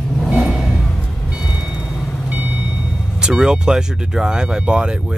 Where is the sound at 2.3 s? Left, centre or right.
Right.